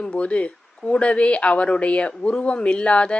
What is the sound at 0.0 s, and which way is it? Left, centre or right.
Speech, left.